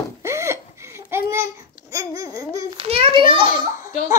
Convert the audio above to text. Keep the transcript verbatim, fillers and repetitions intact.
And then the, the, the cereal. Don't.